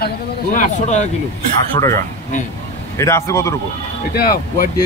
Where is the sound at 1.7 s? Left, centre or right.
Centre.